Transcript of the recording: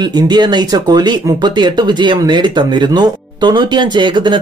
ഇന്ത്യയെ നയിച്ച കോഹ്ലി 38 വിജയം നേടിത്തന്നിരുന്നു. 95 ഏകദിന.